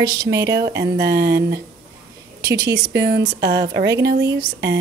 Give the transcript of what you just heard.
Large tomato, and then 2 teaspoons of oregano leaves and